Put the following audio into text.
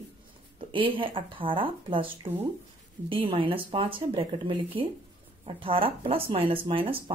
तो a है 18 plus 2, d minus 5 है, ब्रैकेट में लिखिए 18 plus minus minus.